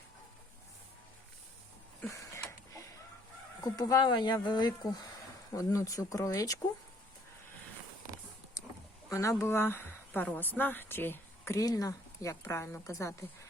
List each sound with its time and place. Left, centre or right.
2.0 s a sound: left
3.6 s speech: left
5.5 s speech: left
9.0 s speech: left
11.5 s a woman's voice: left